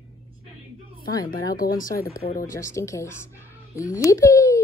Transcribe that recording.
Fine, but I'll go inside the portal just in case. Yippee!